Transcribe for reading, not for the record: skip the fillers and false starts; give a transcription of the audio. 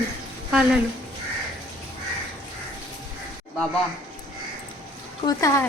পালালো। বাবা। কোথায়?